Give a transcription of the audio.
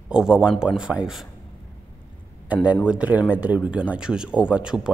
Over 1.5. And then with Real Madrid, we're gonna choose over 2.